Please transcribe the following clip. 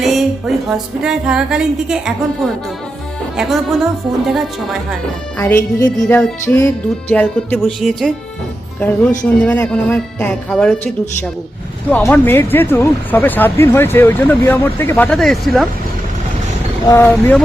ওই হসপিটালে থাকাকালীন থেকে এখনো পর্যন্ত আমার ফোন দেখার সময় হয় না। আর এইদিকে দিদা হচ্ছে দুধ জাল করতে বসিয়েছে, কারণ রোজ সন্ধ্যেবেলা এখন আমার খাবার হচ্ছে দুধ সাবু। তো আমার মেয়ের যেহেতু সবে 7 দিন হয়েছে, ওই জন্য মিয়ামোড় থেকে বাটাতে এসেছিলাম। মিয়ামোড়।